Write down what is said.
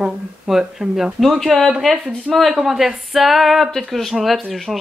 Ouais, j'aime bien. Donc bref, dites-moi dans les commentaires ça. Peut-être que je changerai, peut-être que je changerai.